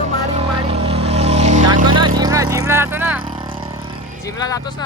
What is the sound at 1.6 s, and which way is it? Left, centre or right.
Vehicle, right.